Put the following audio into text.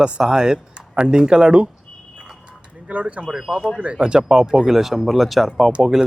सहा आहेत. आणि डिंका लाडू? डिंक लाडू 100 आहे, पाव पाव किलो आहे. अच्छा, पाव पाव किलो, 100ला चार, पाव पाव किलो.